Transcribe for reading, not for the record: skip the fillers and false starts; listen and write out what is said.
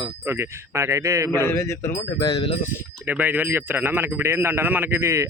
Okay, మనకైతే ఇప్పుడు 85,000 చెప్తాము, 75,000కు వస్తుంది. 75,000 చెప్తారన్న. మనకి ఇప్పుడు ఏంటంటే మనకి ఇది.